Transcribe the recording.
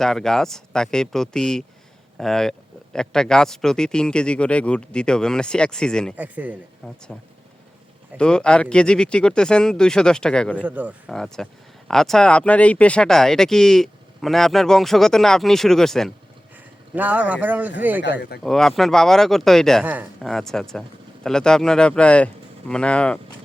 যার গাছ তাকে প্রতি একটা গাছ প্রতি 3 কেজি করে গুড় দিতে হবে, মানে এক সিজনে। এক সিজনে। আচ্ছা, তো আর কেজি বিক্রি করতেছেন 210 টাকা করে। 210। আচ্ছা আচ্ছা, আপনার এই পেশাটা এটা কি মানে আপনার বংশগত না আপনি শুরু করছেন? না, আমার বাপের আমলে ছিল এই কাজ। ও, আপনার বাবারা করতো এটা? হ্যাঁ। আচ্ছা আচ্ছা, তাহলে তো আপনারা প্রায় মানে।